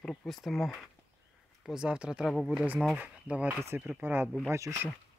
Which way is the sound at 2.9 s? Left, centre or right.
Right.